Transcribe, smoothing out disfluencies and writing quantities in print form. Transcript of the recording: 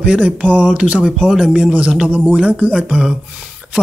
ភេទ Apple ទូរស័ព្ទ Apple ដែលមាន version 10.11ឡើងគឺអាចប្រើ។